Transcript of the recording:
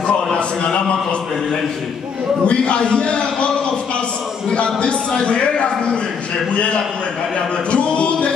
Khona singalama gospel la endlini. We are here, all of us. We are this side. Buyela kuwe nje, buyela kuwe ngane yakwethu. Do the